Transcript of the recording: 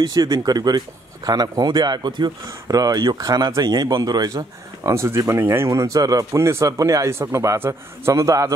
200 दिन करिब करिब खाना खुवाउँदै आएको थियो र यो खाना चाहिँ यहीँ बन्दो रहेछ। अंशुजी पनि यहीँ हुनुहुन्छ र पुण्य सर पनि आइसक्नु भएको छ। सम्भवतः आज।